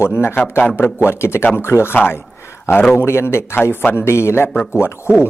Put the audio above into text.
ลนะครับการประกวดกิจกรรมเครือข่าย โรงเรียนเด็กไทยฟันดี และประกวดคู่